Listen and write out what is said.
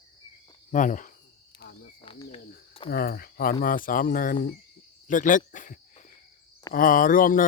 มาหรอ ผ่านมาสามเนิน ผ่านมาสามเนิน เล็กๆรวมเนิน